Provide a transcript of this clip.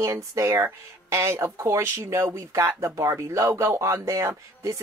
Hands there. And of course, you know, we've got the Barbie logo on them. This